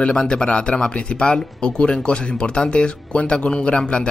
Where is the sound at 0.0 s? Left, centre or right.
Centre.